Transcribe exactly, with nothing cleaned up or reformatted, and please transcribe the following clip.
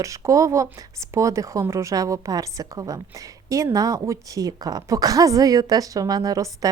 Вершково з подихом рожево-персиковим. І наутіка. Показую те, що в мене росте.